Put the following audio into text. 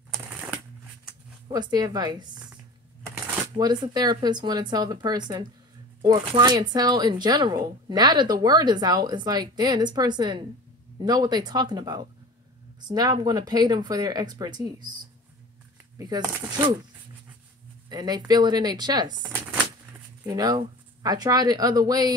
What's the advice? What does the therapist want to tell the person or clientele in general? Now that the word is out, it's like, damn, this person know what they're talking about. So now I'm going to pay them for their expertise because it's the truth. And they feel it in their chest. You know, I tried it other ways.